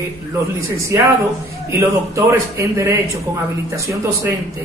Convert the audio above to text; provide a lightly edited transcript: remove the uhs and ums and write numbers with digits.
Los licenciados y los doctores en Derecho con habilitación docente.